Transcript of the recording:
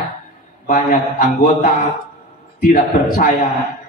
Banyak anggota tidak percaya.